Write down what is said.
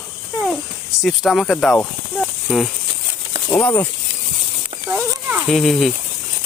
চিপসটা আমাকে দাও। ও মা গো। হুম হুম হুম।